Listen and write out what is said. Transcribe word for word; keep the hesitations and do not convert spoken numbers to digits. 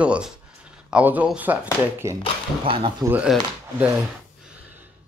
Because I was all set for taking pineapple, uh, the.